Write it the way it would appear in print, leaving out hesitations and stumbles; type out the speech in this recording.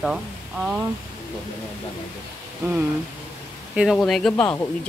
To? Kay nang unay gabaho gid.